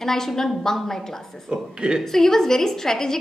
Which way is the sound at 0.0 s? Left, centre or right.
Centre.